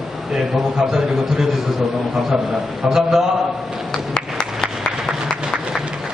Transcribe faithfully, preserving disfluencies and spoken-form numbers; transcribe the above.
네, 너무 감사드리고 들어주셔서 너무 감사합니다. 감사합니다.